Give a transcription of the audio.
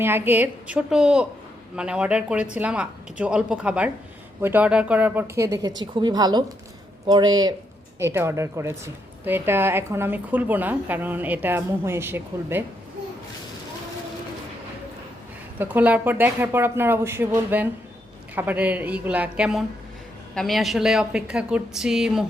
আমি আগে ছোট মানে অর্ডার করেছিলাম কিছু অল্প খাবার, ওইটা অর্ডার করার পর খেয়ে দেখেছি খুবই ভালো, পরে এটা অর্ডার করেছি। তো এটা এখন আমি খুলবো না, কারণ এটা মোহ এসে খুলবে। তো খোলার পর দেখার পর আপনারা অবশ্যই বলবেন খাবারের এইগুলা কেমন। আমি আসলে অপেক্ষা করছি।